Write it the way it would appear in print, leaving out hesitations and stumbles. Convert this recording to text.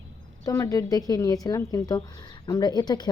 তো আমরা ডেট দেখিয়ে নিয়েছিলাম, কিন্তু আমরা এটা খেয়াল।